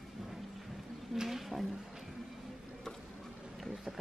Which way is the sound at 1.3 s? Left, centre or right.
Centre.